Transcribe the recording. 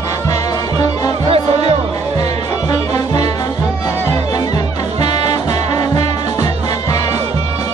Eso, tío.